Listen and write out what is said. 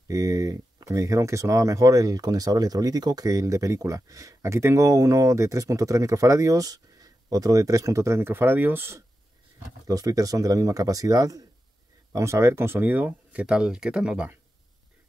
Que me dijeron que sonaba mejor el condensador electrolítico que el de película. Aquí tengo uno de 3.3 microfaradios, otro de 3.3 microfaradios. Los tweeters son de la misma capacidad. Vamos a ver con sonido qué tal nos va.